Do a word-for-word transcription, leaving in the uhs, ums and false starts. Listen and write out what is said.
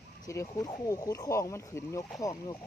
สิได้ขุดคูขุดคลองมันขึ้นยกคลองยก